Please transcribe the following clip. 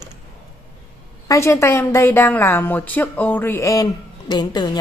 Ngay trên tay em đây đang là một chiếc Orient đến từ Nhật.